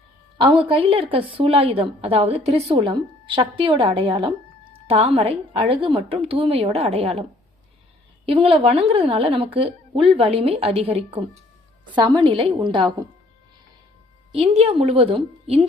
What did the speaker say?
அவங்க கையில் இருக்க சூலாயுதம், அதாவது திரிசூலம், சக்தியோட அடையாளம். தாமரை அழகு மற்றும் தூய்மையோட அடையாளம். இவங்களை வணங்குறதுனால நமக்கு உள் வலிமை அதிகரிக்கும், சமநிலை உண்டாகும். இந்தியா முழுவதும் இந்த